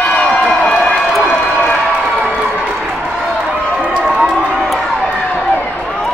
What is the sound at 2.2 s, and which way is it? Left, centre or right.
Crowd, right.